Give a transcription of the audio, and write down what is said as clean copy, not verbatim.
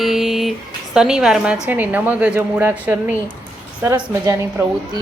શનિવારમાં છે ને નમગજ મૂળાક્ષરની સરસ મજાની પ્રવૃત્તિ.